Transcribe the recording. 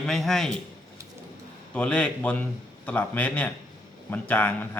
ไม่ให้ ตัวเลขบนตลับเมตรเนี่ย มันจางมันห